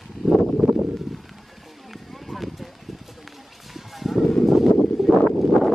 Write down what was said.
なんかこう、ギュッてされて子供が。